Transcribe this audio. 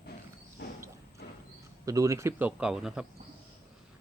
ไปดูในคลิปเก่าๆนะครับ